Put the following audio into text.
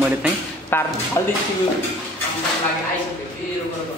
मैले चाहिँ तार हाल्दैछु। लागि आइसक्यो।